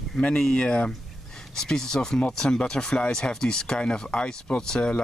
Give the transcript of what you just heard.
Many species of moths and butterflies have these kind of eye spots.